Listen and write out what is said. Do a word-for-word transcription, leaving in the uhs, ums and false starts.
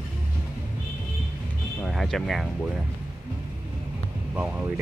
Rồi hai trăm ngàn bụi này. Bông hơi.